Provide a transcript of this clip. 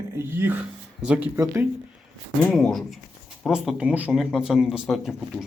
Їх закип'ятити не можуть. Просто тому, що у них на це недостатньо потужності.